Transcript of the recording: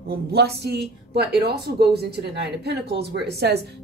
lusty, but it also goes into the Nine of Pentacles where it says